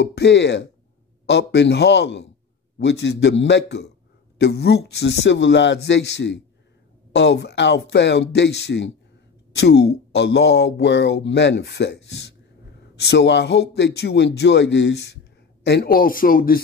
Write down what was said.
Appear up in Harlem, which is the Mecca, the roots of civilization of our foundation to Allah World Manifest. So I hope that you enjoy this, and also this.